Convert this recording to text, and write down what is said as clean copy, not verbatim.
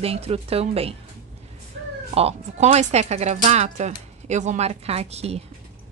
Dentro também. Ó, com a esteca gravata, eu vou marcar aqui.